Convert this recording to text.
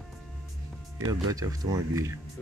И отдать автомобиль.